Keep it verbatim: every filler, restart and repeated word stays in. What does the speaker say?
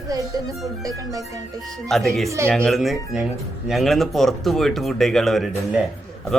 ഫുഡൊക്കെ ഉണ്ടാക്കാൻ. അതെ ഗൈസ്, ഞങ്ങളിന്ന് ഞങ്ങ- ഞങ്ങളിന്ന് പുറത്ത് പോയിട്ട് ഫുഡ് കഴിക്കാനുള്ള പരിപാടി അല്ലേ? അപ്പൊ.